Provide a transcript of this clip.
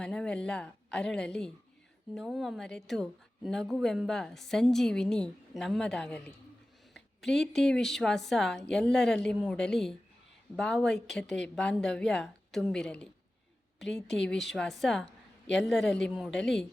ಮನವೆಲ್ಲ ಅರಳಲಿ, ನೋವ ಮರೆತು ನಗುವೆಂಬ ಸಂಜೀವಿನಿ ನಮ್ಮದಾಗಲಿ. ಪ್ರೀತಿ ವಿಶ್ವಾಸ ಎಲ್ಲರಲ್ಲಿ ಮೂಡಲಿ, ಭಾವೈಕ್ಯತೆ ಬಾಂಧವ್ಯ ತುಂಬಿರಲಿ. ಪ್ರೀತಿ ವಿಶ್ವಾಸ ಎಲ್ಲರಲ್ಲಿ ಮೂಡಲಿ.